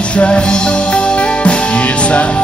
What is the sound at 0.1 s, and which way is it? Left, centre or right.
Music, left.